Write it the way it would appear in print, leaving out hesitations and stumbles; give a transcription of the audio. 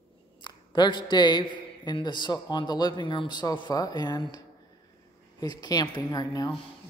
There's Dave on the living room sofa, and he's camping right now.